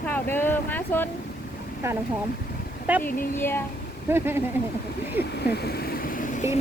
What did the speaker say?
ข้าวเด้อมาชน ค่าน้ำหอม Happy New Year. ปี